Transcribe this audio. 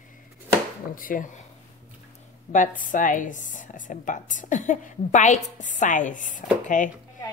Into bite size. I said bite size, okay?